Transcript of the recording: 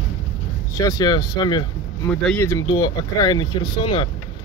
Сейчас я с вами, мы доедем до окраины Херсона.